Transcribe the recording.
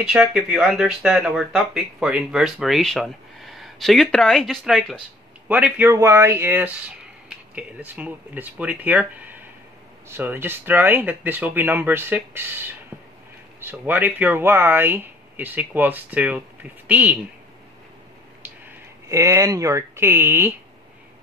Check if you understand our topic for inverse variation. So you try, just try, class. What if your y is, okay, let's put it here. So just try that this will be number 6. So what if your y is equals to 15 and your k